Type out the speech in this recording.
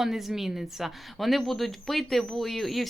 Не зміниться. Вони будуть пити і.